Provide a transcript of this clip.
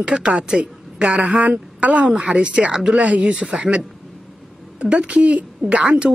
Ka qaatay, gaar ahaan Allah u naxariistay Cabdulaahi Yuusuf Axmed, dadkii gacanta.